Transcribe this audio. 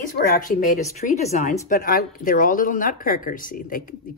These were actually made as tree designs, but they're all little nutcrackers. See, you